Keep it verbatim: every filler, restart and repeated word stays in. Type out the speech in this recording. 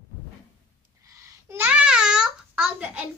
Now, all the